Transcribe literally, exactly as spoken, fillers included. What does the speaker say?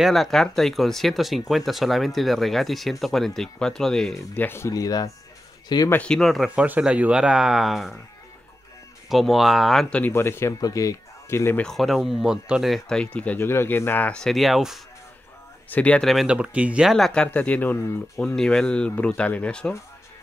La carta y con ciento cincuenta solamente de regate y ciento cuarenta y cuatro de, de agilidad. O sea, yo imagino el refuerzo el ayudar a... como a Antony, por ejemplo, que, que le mejora un montón en estadísticas. Yo creo que nada, sería uff, sería tremendo, porque ya la carta tiene un, un nivel brutal en eso.